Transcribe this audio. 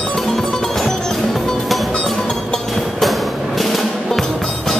(no speech)